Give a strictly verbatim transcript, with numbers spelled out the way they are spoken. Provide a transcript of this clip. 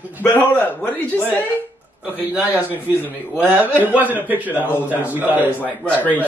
But hold up, what did he just What? Say? Okay, now you guys confusing me. What happened? It wasn't a picture that whole time. We thought it was like right, screenshots.